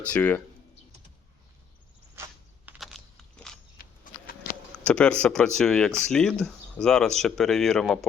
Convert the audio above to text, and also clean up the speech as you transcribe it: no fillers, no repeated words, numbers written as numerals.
Працює. Тепер все працює як слід. Зараз ще перевіримо по